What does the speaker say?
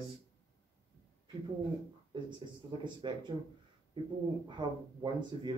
People, it's like a spectrum. People have one severe.